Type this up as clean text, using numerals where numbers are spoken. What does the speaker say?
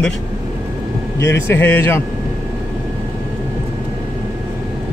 Gerisi heyecan.